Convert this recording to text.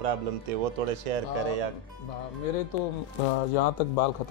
Problem थे, वो थोड़े शेयर करें या। मेरे तो यहाँ तक बाल ख़त्म।